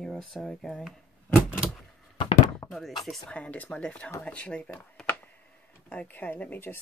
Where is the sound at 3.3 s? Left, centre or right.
Left.